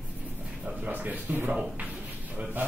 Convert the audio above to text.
Jag tror jag skrev stora och.